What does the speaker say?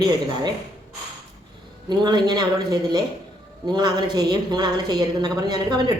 വീഡിയോയ്ക്ക് താഴെ നിങ്ങളിങ്ങനെ അവരോട് ചെയ്തില്ലേ, നിങ്ങളങ്ങനെ ചെയ്യും, നിങ്ങളങ്ങനെ ചെയ്യരുതെന്നൊക്കെ പറഞ്ഞ് ഞാനൊരു കമൻറ്റ് ഇട്ടു.